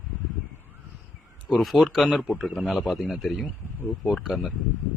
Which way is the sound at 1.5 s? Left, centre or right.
Centre.